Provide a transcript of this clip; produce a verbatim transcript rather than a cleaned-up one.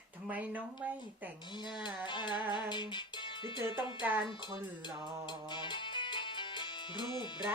ทำไมน้องไม่แต่งงาน หรือเธอต้องการคนหล่อ รูป